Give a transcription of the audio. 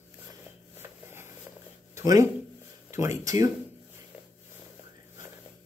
20, 22.